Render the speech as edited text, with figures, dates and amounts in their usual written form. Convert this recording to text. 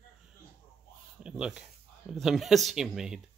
And look at the mess he made.